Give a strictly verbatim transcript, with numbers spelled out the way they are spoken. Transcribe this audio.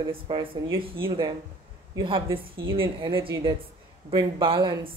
This person. You heal them. You have this healing energy that's bring balance.